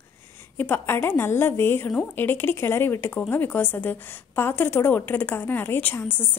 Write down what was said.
இப்போ அடை நல்லா வேகணும். இடைக்கடி கிளறி விட்டுக்கோங்க. Because அது பாத்திரத்தோடு ஒட்டுறதுக்கான நிறைய சான்சஸ்.